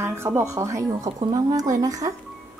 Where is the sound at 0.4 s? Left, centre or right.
Right.